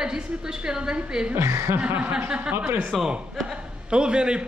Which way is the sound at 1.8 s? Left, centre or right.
Right.